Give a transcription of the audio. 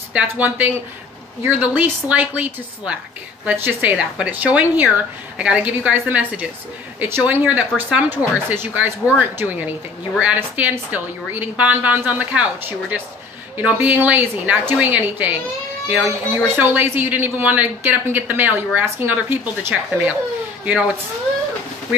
That's one thing. You're the least likely to slack. Let's just say that. But it's showing here, I got to give you guys the messages. It's showing here that for some Tauruses, you guys weren't doing anything. You were at a standstill. You were eating bonbons on the couch. You were just, you know, being lazy, not doing anything. You know, you were so lazy you didn't even want to get up and get the mail. You were asking other people to check the mail. You know, we